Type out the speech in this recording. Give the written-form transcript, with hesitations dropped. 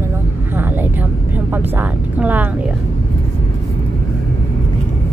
เนาะหาอะไรทำความสะอาดข้างล่างเดี๋ยว